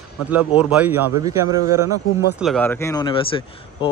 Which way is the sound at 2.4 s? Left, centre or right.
Centre.